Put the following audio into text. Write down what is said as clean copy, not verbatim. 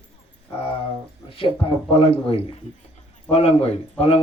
పొలంకి పోయింది. పొలం.